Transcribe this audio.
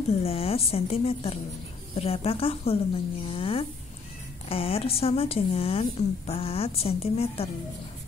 15 cm. Berapakah volumenya? R sama dengan 4 cm.